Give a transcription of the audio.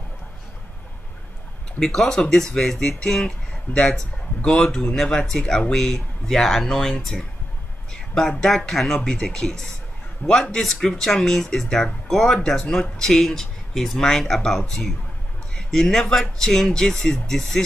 Because of this verse, they think that God will never take away their anointing. But that cannot be the case. What this scripture means is that God does not change his mind about you. He never changes his decision.